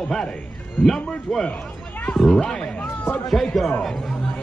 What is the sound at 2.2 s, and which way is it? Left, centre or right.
Speech, centre.